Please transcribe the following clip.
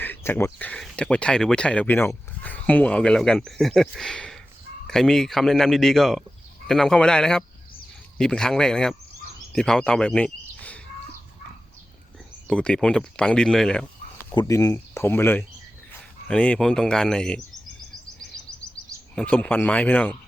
จักว่าใช่หรือไม่ใช่แล้วพี่น้อง มั่วเอากันแล้วกัน ใครมีคำแนะนำดีๆก็แนะนำเข้ามาได้นะครับ นี่เป็นครั้งแรกนะครับ ที่เผาเตาแบบนี้ ปกติผมจะฝังดินเลยแล้ว ขุดดินถมไปเลย อันนี้ผมต้องการในน้ำส้มควันไม้พี่น้อง